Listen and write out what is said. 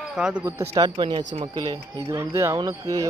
காது குத்த ஸ்டார்ட் பண்ணியாச்சு மக்களே. இது வந்து அவனுக்கு.